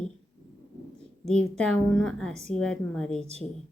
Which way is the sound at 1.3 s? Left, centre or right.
Centre.